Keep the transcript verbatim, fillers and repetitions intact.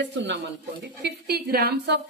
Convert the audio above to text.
చేస్తున్నాం అనుకోండి, fifty grams of.